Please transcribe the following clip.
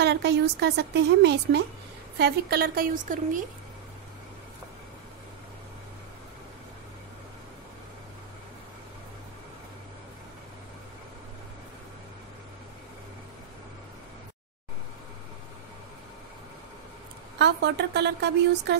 Colour का use कर सकते हैं। मैं इसमें फैब्रिक कलर का यूज़ करूँगी। आप वाटर कलर का भी यूज़ कर